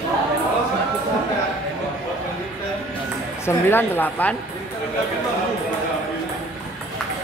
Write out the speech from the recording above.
9-8.